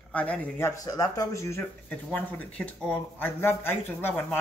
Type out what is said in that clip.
On anything. You have leftovers, use it. It's wonderful. The kids all, I used to love when